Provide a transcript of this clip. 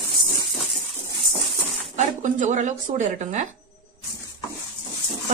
பருப்பு கொஞ்சம் ஓரளவுக்கு சூடு ஏறட்டுங்க.